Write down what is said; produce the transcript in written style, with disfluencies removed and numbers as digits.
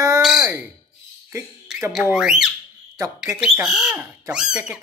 Ơi, kích cabo chọc cái cắn, chọc cái.